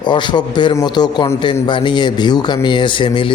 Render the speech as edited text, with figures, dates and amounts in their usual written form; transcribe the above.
অসভ্যের মতো কন্টেন্ট বানিয়ে ভিউ কামিয়েছে।